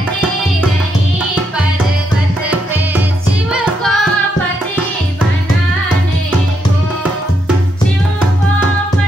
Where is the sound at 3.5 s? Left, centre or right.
Centre.